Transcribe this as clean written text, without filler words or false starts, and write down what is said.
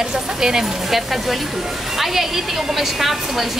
Já saber, né, menina? Quer ficar de olho em tudo. Aí ali tem algumas cápsulas.